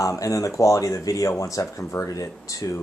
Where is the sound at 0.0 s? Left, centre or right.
Left.